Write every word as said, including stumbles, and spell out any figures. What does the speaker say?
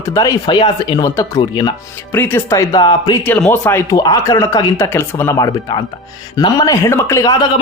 ಈ ಫಯಾಜ್ ಎನ್ನುವಂಥ ಕ್ರೂರಿಯನ್ನ. ಪ್ರೀತಿಸ್ತಾ ಇದ್ದ, ಪ್ರೀತಿಯಲ್ಲಿ ಮೋಸ ಆಯಿತು, ಆ ಕಾರಣಕ್ಕಾಗಿ ಇಂಥ ಕೆಲಸವನ್ನ ಮಾಡಿಬಿಟ್ಟ ಅಂತ. ನಮ್ಮನೆ ಹೆಣ್ಮಕ್ಳಿಗಾದಾಗ.